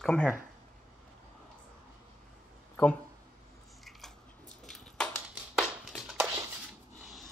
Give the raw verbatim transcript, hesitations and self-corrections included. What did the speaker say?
Come here. Come.